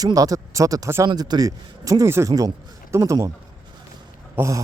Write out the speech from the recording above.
지금 나한테 저한테 다시 하는 집들이 종종 있어요. 종종 뜨문뜨문. 와.